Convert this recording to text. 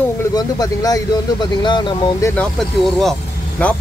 உங்களுக்கு வந்து பார்த்தீங்கன்னா இது வந்து பார்த்தீங்கன்னா நம்ம வந்து 41 ரூபா.